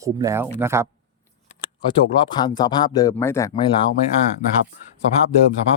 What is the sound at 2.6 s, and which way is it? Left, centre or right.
Speech, centre.